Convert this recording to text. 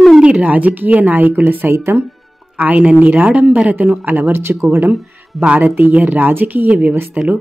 మంది రాజకీయ నాయకుల సైతం ఆయన నిరాడంబరతను అలవర్చుకోవడం భారతీయ రాజకీయ వ్యవస్థలో.